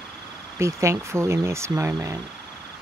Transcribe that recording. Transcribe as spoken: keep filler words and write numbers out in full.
Be thankful in this moment.